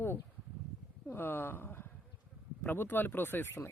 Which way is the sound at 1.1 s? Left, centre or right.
Left.